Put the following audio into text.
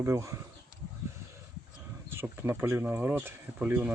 Робив, щоб на полів на огород і полів на.